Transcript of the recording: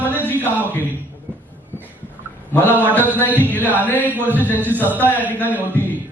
जी कामं केली, मला वाटत नाही की गेले अनेक वर्ष ज्यांची सत्ता या ठिकाणी होती.